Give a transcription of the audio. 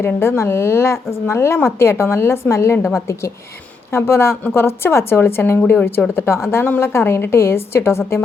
നല്ല നല്ല മത്തി കേട്ടോ, നല്ല സ്മെല്ലുണ്ട് മത്തിക്ക്. അപ്പോൾ അതാ കുറച്ച് പച്ച വെളിച്ചെണ്ണയും കൂടി ഒഴിച്ചു കൊടുത്തിട്ടോ, അതാണ് നമ്മളെ കറീന്റെ ടേസ്റ്റ് കേട്ടോ സത്യം.